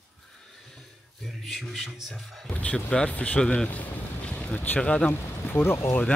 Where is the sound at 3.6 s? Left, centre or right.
Left.